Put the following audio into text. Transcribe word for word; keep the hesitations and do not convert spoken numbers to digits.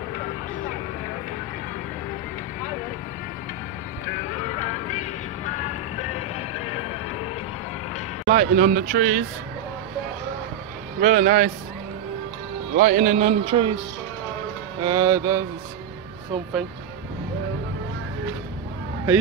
Lighting on the trees. Really nice. Lighting on the trees. Uh, there's something.